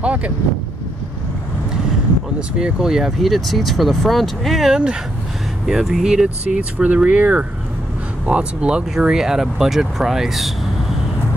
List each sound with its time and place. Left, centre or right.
0.0 s speech: right
2.6 s speech: centre